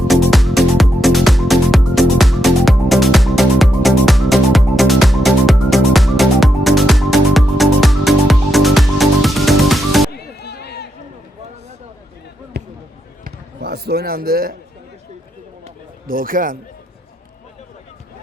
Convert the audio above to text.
Pas oynandı. Doğukan.